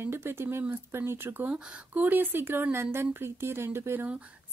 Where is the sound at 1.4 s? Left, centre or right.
Centre.